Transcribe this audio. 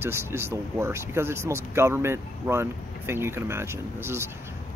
Just is the worst because it's the most government-run thing you can imagine. This is